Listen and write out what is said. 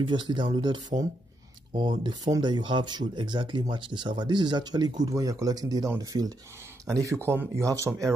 Previously downloaded form, or the form that you have should exactly match the server. This is actually good when you're collecting data on the field, and if you come, you have some error.